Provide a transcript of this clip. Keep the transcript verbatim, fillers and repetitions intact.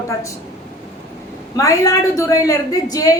போட்டாச்சு. மயிலாடுதுறையிலிருந்து ஜே.